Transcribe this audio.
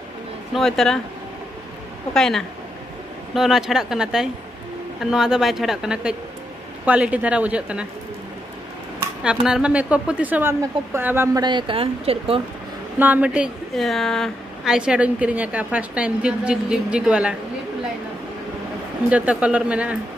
ᱱᱚᱜᱼᱚᱭ ᱛᱟᱨᱟ ᱚᱠᱟᱭᱮᱱᱟ? ᱱᱚᱜᱼᱚ ᱱᱚᱣᱟ ᱪᱷᱟᱰᱟᱜ ᱠᱟᱱᱟ ᱛᱟᱭ, ᱟᱨ ᱱᱚᱣᱟ ᱫᱚ ᱵᱟᱭ ᱪᱷᱟᱰᱟᱜ ᱠᱟᱱᱟ, ᱠᱟᱹᱡ ᱠᱳᱣᱟᱞᱤᱴᱤ ᱫᱷᱟᱨᱟ ᱵᱩᱡᱷᱟᱹᱜ ᱠᱟᱱᱟ᱾ ᱟᱯᱱᱟᱨ ᱢᱟ ᱢᱮᱠᱚᱯ ᱠᱚ ᱛᱤᱥ ᱦᱚᱸ ᱵᱟᱢ ᱢᱮᱠᱚᱯ ᱠᱟᱜᱼᱟ, ᱵᱟᱢ ᱵᱟᱲᱟᱭ ᱟᱠᱟᱜᱼᱟ ᱪᱮᱫ ᱠᱚ᱾ ᱱᱚᱣᱟ ᱢᱤᱫᱴᱤᱡ ᱟᱭ ᱥᱮᱰᱳᱧ ᱠᱤᱨᱤᱧ ᱟᱠᱟᱫᱼᱟ ᱯᱷᱟᱥᱴ ᱴᱟᱭᱤᱢ, ᱡᱤᱜ ᱡᱤᱜ ᱡᱤᱜ ᱡᱤᱜ ᱵᱟᱞᱟ᱾ ᱡᱚᱛᱚ ᱠᱟᱞᱟᱨ ᱢᱮᱱᱟᱜᱼᱟ᱾